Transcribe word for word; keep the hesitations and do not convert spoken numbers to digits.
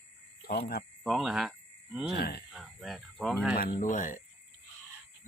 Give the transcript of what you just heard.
ท้องครับ ท้องเหรอฮะอืม ใช่ อ่าแหวกท้องให้ มีมันด้วย